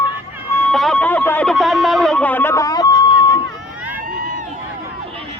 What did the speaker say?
ชาวก้าวไกลทุกท่านนั่งลงก่อนนะครับ